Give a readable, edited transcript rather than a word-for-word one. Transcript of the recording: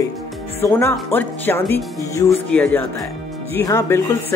सोना और चांदी यूज किया जाता है। जी हाँ, बिल्कुल।